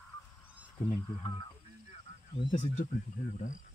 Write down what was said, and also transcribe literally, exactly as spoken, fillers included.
ಎಂತ ಸಿಜ್ಜಪ್ಪ ಬಿಡ.